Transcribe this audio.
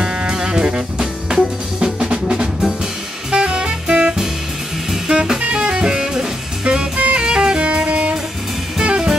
(no speech)